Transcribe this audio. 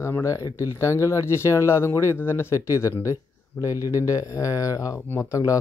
നമ്മുടെ tilt angle adjust ചെയ്യാനുള്ള അതും കൂടി ഇത് തന്നെ സെറ്റ് ചെയ്തിട്ടുണ്ട്. നമ്മൾ LEDന്റെ മൊത്തം ഗ്ലാസ്.